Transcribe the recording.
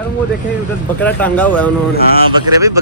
वो देखें उधर बकरा टांगा हुआ है उन्होंने। हाँ बकरे भी।